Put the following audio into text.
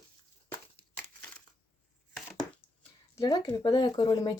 Для раків випадає король.